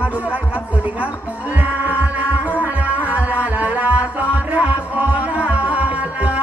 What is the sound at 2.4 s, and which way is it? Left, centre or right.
Music, left.